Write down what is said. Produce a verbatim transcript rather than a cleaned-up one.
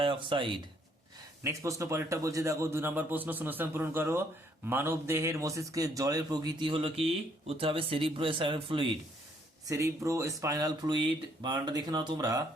Dioxide. Next প্রশ্ন, পরেরটা বলছে দেখো, দু নম্বর প্রশ্ন, শূন্যস্থান পূরণ করো। মানব দেহের মস্তিষ্কের জলের প্রকৃতি হলো কি? উত্তর হবে cerebro spinal fluid. Cerebro spinal fluid, বানানটা দেখে নাও তোমরা।